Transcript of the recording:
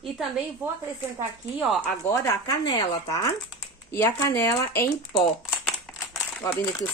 E também vou acrescentar aqui, ó, agora a canela, tá? E a canela é em pó. Vou abrindo aqui o